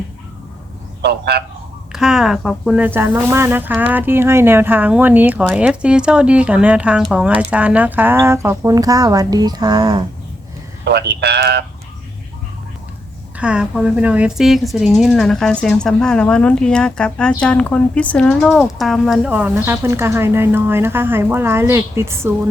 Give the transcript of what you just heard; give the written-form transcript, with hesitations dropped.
ตรงครับ ค่ะ ขอบคุณอาจารย์มาก ๆ นะคะ ที่ให้แนวทางงวดนี้ขอ FC โชคดีกับแนวทางของอาจารย์นะคะ ขอบคุณค่ะสวัสดีค่ะ สวัสดีครับ ค่ะพอเป็นพี่น้อง FC ก็สิได้ยินแล้วนะคะ เสียงสัมภาษณ์ระหว่างนนทิยากับอาจารย์คนพิษณุโลกตามวันออกนะคะ เพิ่นก็ให้น้อยๆนะคะให้บ่หลายเลขติดศูนย์